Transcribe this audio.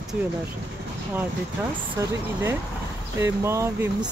Tutuyorlar adeta sarı ile mavi.